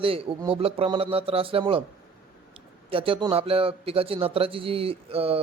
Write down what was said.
मुबलक प्रमाणात नत्र असल्यामुळं त्याच्यातून आपल्या पिकाची नत्राची जी.